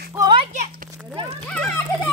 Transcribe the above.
Okay.